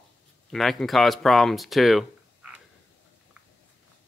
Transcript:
And that can cause problems too.